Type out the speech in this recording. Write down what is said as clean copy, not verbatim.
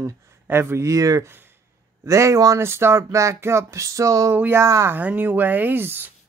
Every year. They want to start back up, so yeah, anyways.